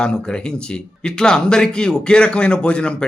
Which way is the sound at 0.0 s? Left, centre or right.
Centre.